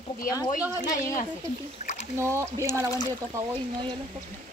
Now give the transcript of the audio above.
Digamos hoy nadie hace. No, bien a la Wendy le toca hoy, no, yo le toca.